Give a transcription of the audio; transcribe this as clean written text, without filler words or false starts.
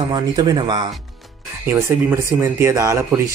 සමන්විත වෙනවා. නිවසේ බිමට සිමෙන්තිය දාලා පොලිෂ්.